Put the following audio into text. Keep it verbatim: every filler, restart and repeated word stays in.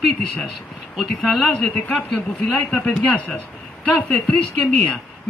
Σπίτι σας, ότι θα αλλάζετε κάποιον που φυλάει τα παιδιά σας κάθε τρεις και μία.